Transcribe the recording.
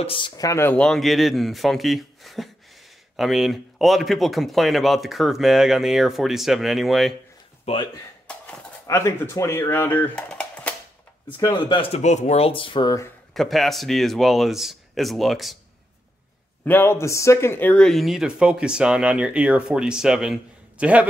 Looks kind of elongated and funky. I mean, a lot of people complain about the curved mag on the AR-47 anyway, but I think the 28 rounder is kind of the best of both worlds for capacity as well as looks. Now, the second area you need to focus on your AR-47 to have